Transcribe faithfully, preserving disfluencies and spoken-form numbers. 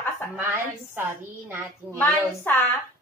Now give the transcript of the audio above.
Mansari natin ngayon. Mansa.